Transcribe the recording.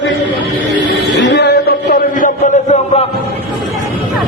CBI দপ্তরে নিজাম প্যালেসে আমরা।